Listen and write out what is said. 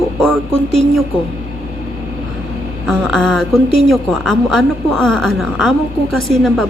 Or continue ko? Ang continue ko. Ano po, ang amo ko kasi ng